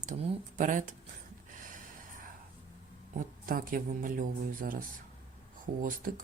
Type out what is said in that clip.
Тому вперед. От так я вимальовую зараз хвостик.